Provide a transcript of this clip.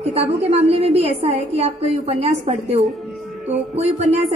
किताबों के मामले में भी ऐसा है कि आप कोई उपन्यास पढ़ते हो तो कोई उपन्यास।